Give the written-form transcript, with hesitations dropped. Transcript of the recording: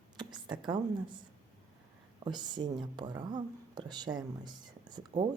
Ось така у нас осіння пора. Прощаємось з осінню.